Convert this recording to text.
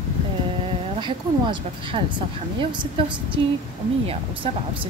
راح يكون واجبك حل صفحة 166 و167.